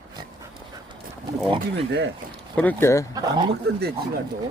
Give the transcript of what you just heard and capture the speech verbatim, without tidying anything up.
어. 던지면 돼. 그럴게. 안 먹던데, 지가 또.